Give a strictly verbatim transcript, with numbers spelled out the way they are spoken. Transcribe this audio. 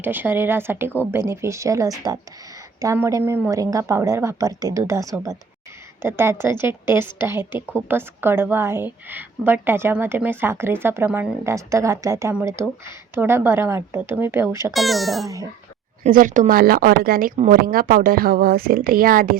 शरीरासाठी खूप बेनिफिशियल असतात. त्यामुळे मी मोरिंगा पावडर वापरते दुधासोबत. तर त्याचं जे टेस्ट आहे ते खूपच कडवं आहे, बट त्याच्यामध्ये मी साखरेचं प्रमाण जास्त घातलं आहे, त्यामुळे तो थोडा बरा वाटतो. तुम्ही पिऊ शकाल एवढं आहे. जर तुम्हाला organic moringa powder हवं असेल तर याआधी.